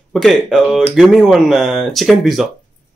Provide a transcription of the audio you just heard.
Okay, give me one chicken pizza.